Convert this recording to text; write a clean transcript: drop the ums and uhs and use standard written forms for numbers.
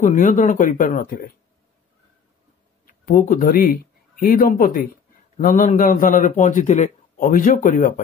ନିୟନ୍ତ୍ରଣ କରିପାରିନଥିଲେ। ପୁଅକୁ ଧରି ଏହି ଦମ୍ପତି ନନ୍ଦନକାନନ ଥାନାରେ ପହଞ୍ଚିଥିଲେ ଅଭିଯୋଗ କରିବା ପାଇଁ।